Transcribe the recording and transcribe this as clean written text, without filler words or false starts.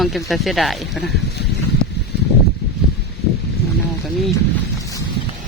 เก็บแต่เสียดายนะ เน่าก็มี